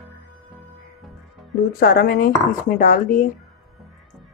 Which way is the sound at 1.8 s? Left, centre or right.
Left.